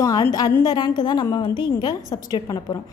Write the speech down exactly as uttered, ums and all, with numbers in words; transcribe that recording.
அந்த அந்த ரேங்க்கு தான் நம்ம வந்து இங்கே சப்ஸ்டியூட் பண்ண போகிறோம்.